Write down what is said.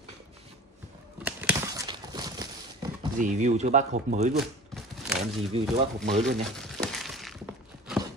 Review cho bác hộp mới luôn. Để em review cho bác hộp mới luôn nha.